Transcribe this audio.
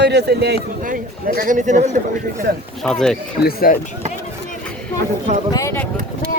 Sajek.